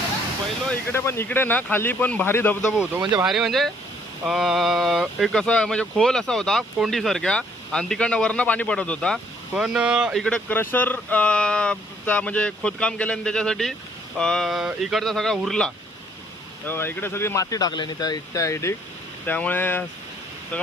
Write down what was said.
पहिलं इकडे पण, इकडे ना खाली पण भारी धबधबा होतो. म्हणजे भारी म्हणजे एक असा म्हणजे खोल असा होता कोंडीसारख्या आणि तिकडनं वरनं पाणी पडत होता. पण इकडे क्रशर चा म्हणजे खोदकाम केल्याने त्याच्यासाठी इकडचा सगळा उरला. इकडे सगळी माती टाकल्याने त्या त्या आयडीक, त्यामुळे.